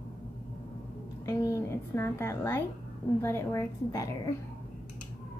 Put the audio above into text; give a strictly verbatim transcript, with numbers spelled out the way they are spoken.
I mean, it's not that light, but it works better.